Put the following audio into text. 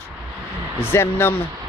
Ze mną.